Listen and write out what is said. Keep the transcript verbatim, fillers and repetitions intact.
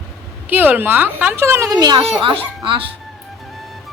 কি হল মা, কাঁদছো কেন তুমি? আসো, আস আস।